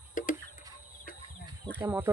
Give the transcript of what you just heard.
এটা মটর।